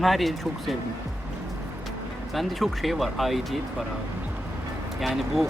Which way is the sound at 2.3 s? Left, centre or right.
Centre.